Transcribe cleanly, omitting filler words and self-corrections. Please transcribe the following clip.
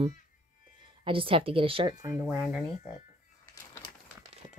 I just have to get a shirt for him to wear underneath it.